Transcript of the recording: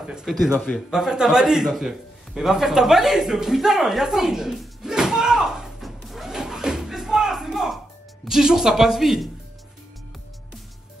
Fais tes affaires. Va faire ta valise. Mais va faire ta valise, putain, Yacine. Laisse pas là. Laisse pas là, c'est mort. 10 jours, ça passe vite.